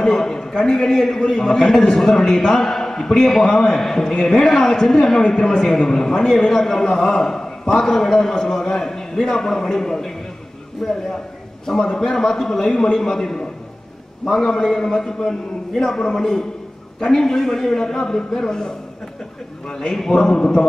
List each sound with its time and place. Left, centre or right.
0.0 s a man's voice: centre
5.2 s a man's voice: left
19.7 s a man's voice: centre